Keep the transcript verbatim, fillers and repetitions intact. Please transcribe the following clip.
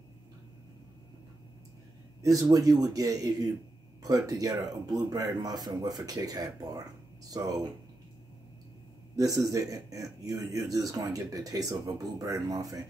This is what you would get if you put together a blueberry muffin with a Kit Kat bar. So this is the, you, you're just gonna get the taste of a blueberry muffin.